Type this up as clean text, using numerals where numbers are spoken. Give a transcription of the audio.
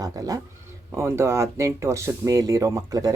ಆಗಲ್ಲ. ಒಂದು 18 ವರ್ಷದ ಮೇಲಿರೋ ಮಕ್ಳಿಗಾರೆ.